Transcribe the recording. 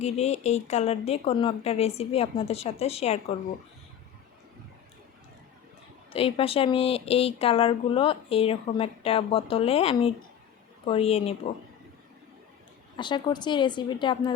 এই কালার দিয়ে কোনো একটা রেসিপি আপনাদের সাথে শেয়ার করব। তো এই পাশে আমি এই কালারগুলো এইরকম একটা বোতলে আমি ভরিয়ে নেব। আশা করছি রেসিপিটা আপনাদের।